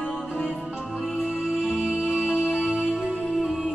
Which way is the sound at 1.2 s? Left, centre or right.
Centre.